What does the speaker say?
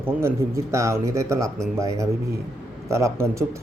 เพราะเงินพิมพ์ขี้ตานี้ได้ตลับหนึ่งใบครับพี่ๆตลับเงินชุบ